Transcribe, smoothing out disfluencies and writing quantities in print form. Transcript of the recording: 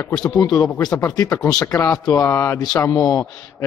A questo punto, dopo questa partita, consacrato a, diciamo,